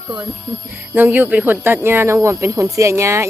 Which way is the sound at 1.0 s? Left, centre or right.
Right.